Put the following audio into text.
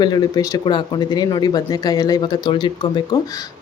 ಬೆಳ್ಳುಳ್ಳಿ ಪೇಸ್ಟ್ ಕೂಡ ಹಾಕ್ಕೊಂಡಿದ್ದೀನಿ. ನೋಡಿ, ಬದನೆಕಾಯಿ ಎಲ್ಲ ಇವಾಗ ತೊಳೆದಿಟ್ಕೊಬೇಕು.